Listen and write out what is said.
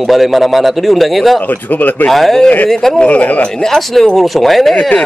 Balai mana-mana tuh diundangi itu. Tahu jua Balai Bayumbung. Ini kan boleh lah. Ini asli Hulu Sungai nih.